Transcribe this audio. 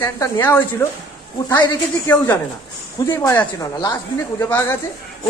স্ট্যান্ডটা নেওয়া হয়েছিল, কোথায় রেখেছি কেউ জানে না, খুঁজেই পাওয়া যাচ্ছিল না। লাস্ট দিনে খুঁজে পাওয়া গেছে।